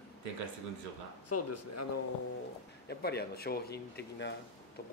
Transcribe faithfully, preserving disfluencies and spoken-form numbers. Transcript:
展開していくんでしょうか。そうですね、あのやっぱりあの商品的なとこ